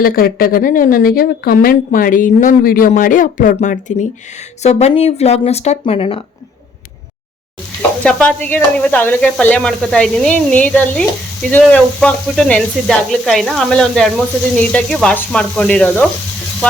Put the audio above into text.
ಎಲ್ಲ ಕರೆಕ್ಟಾಗಂದರೆ ನೀವು ನನಗೆ ಕಮೆಂಟ್ ಮಾಡಿ, ಇನ್ನೊಂದು ವಿಡಿಯೋ ಮಾಡಿ ಅಪ್ಲೋಡ್ ಮಾಡ್ತೀನಿ. ಸೊ ಬನ್ನಿ, ವ್ಲಾಗ್ನ ಸ್ಟಾರ್ಟ್ ಮಾಡೋಣ. ಚಪಾತಿಗೆ ನಾನು ಇವತ್ತು ಹಾಗಲಕಾಯಿ ಪಲ್ಯ ಮಾಡ್ಕೋತಾ ಇದ್ದೀನಿ. ನೀರಲ್ಲಿ ಇದು ಉಪ್ಪು ಹಾಕ್ಬಿಟ್ಟು ನೆನೆಸಿದ್ದೆ ಹಾಗಲಕಾಯಿನ. ಆಮೇಲೆ ಒಂದು 2-3 ಸತಿ ನೀಟಾಗಿ ವಾಶ್ ಮಾಡ್ಕೊಂಡಿರೋದು.